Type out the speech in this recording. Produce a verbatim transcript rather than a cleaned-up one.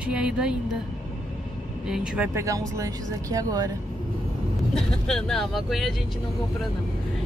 Tinha ido ainda. E a gente vai pegar uns lanches aqui agora. Não, maconha a gente não comprou, não.